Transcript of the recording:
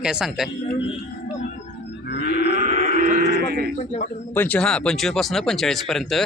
काय सांगताय? 25, हां, 25पासून 45पर्यंत.